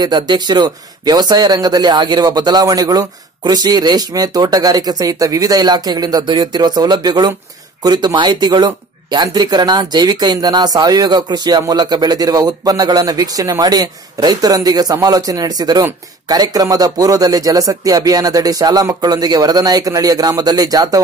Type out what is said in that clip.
ಅಧ್ಯಕ್ಷರು ವ್ಯವಸಾಯ ರಂಗದಲ್ಲಿ ಆಗಿರುವ ಬದಲಾವಣೆಗಳು, ಕೃಷಿ, ರೇಷ್ಮೆ, ತೋಟಗಾರಿಕೆ ಸಹಿತ ವಿವಿಧ ಇಲಾಖೆಗಳಿಂದ ದೊರೆಯುತ್ತಿರುವ ಸೌಲಭ್ಯಗಳು ಕುರಿತು ಮಾಹಿತಿಗಳು, ಯಾಂತ್ರೀಕರಣ, ಜೈವಿಕ ಇಂಧನ, ಸಾವಯವ ಕೃಷಿಯ ಮೂಲಕ ಬೆಳೆದಿರುವ ಉತ್ಪನ್ನಗಳನ್ನು ವೀಕ್ಷಣೆ ಮಾಡಿ ರೈತರೊಂದಿಗೆ ಸಮಾಲೋಚನೆ ನಡೆಸಿದರು. ಕಾರ್ಯಕ್ರಮದ ಪೂರ್ವದಲ್ಲಿ ಜಲಶಕ್ತಿ ಅಭಿಯಾನದಡಿ ಶಾಲಾ ಮಕ್ಕಳೊಂದಿಗೆ ವರದನಾಯಕನಹಳ್ಳಿಯ ಗ್ರಾಮದಲ್ಲಿ ಜಾಥಾ.